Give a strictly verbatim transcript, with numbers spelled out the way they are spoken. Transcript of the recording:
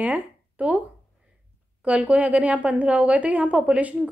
हैं, तो कल को अगर यहाँ पंद्रह हो गए तो यहाँ पॉपुलेशन।